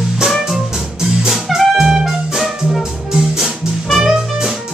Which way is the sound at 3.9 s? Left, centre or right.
Centre.